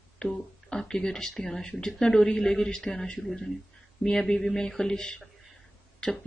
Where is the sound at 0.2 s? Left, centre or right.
Centre.